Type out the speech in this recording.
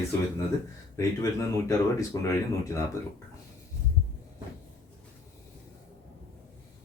വരുന്നത്. റേറ്റ് വരുന്നത് 160, ഡിസ്കൗണ്ട് കഴിഞ്ഞ് 140 രൂപ.